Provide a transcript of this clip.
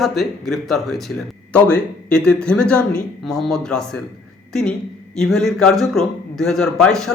হাতে গ্রেপ্তার হয়েছিলেন। তবে এতে থেমে যাননি মোহাম্মদ রাসেল। তিনি ইভ্যালির কার্যক্রম 2022 সাল।